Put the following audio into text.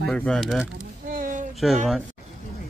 £3, yeah. Cheers, mate.